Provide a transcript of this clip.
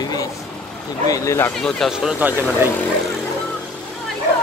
Quý vị liên lạc chúng tôi theo số điện thoại trên màn hình.